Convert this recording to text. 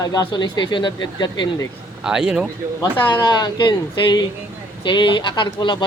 Gasoline station na diad NLEX. Ayun, oh. Basta na, ken, say akar ko labat.